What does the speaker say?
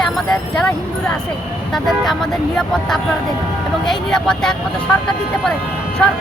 আমাদের যারা হিন্দুরা আছে তাদেরকে আমাদের নিরাপত্তা আপনারা দেন, এবং এই নিরাপত্তা একমাত্র সরকার দিতে পারে। সরকার।